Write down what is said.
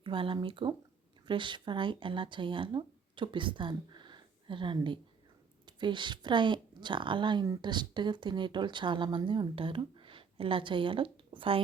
ఇవాళ మీకు fish fry ఎలా చేయాలో చూపిస్తాను, రండి. ఫిష్ ఫ్రై చాలా ఇంట్రెస్ట్గా తినేటోళ్ళు చాలామంది ఉంటారు. ఎలా చేయాలో 5.